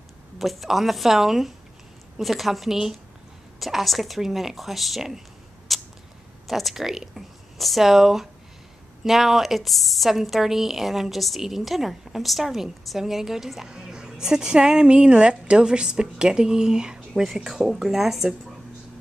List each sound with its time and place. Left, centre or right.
0.4 s a woman's voice: centre
5.7 s a sound: centre
6.4 s a woman's voice: centre